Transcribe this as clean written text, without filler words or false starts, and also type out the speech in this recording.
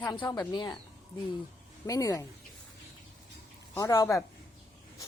ทำช่องแบบเนี้ยดีไม่เหนื่อย ของเราแบบ